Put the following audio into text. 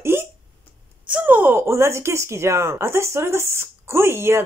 いっつも同じ景色じゃん。私それがすっごい嫌。